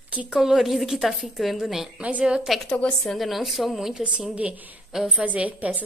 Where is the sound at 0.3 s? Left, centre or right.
Centre.